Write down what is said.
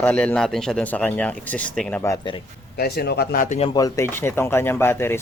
Parallel natin siya dun sa kanyang existing na battery. Kaya sinukat natin yung voltage nitong kanyang battery.